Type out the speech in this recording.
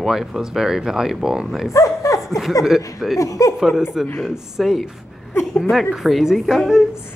Wife was very valuable, and they put us in this safe. Isn't that crazy, guys?